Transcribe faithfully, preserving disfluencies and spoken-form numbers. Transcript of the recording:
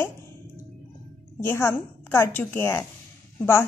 ये हम कर चुके हैं।